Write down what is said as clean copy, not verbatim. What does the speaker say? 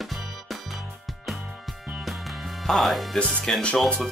Hi, this is Ken Schultz with